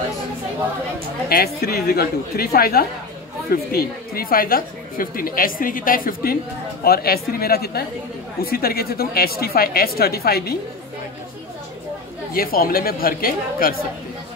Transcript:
S3 is equal to 3 5 15, 3 5 15। S3 कितना है? 15, और S3 मेरा कितना है? उसी तरीके से तुम S35 भी ये फॉर्मूले में भर के कर सकते हो।